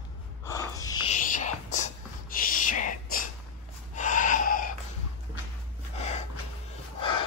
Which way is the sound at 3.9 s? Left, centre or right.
Centre.